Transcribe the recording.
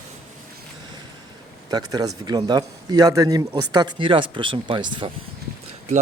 Tak teraz wygląda. I jadę nim ostatni raz, proszę Państwa.